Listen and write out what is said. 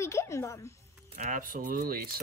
We getting them. Absolutely.